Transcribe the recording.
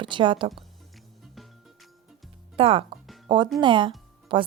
Курчаток? Так, одне.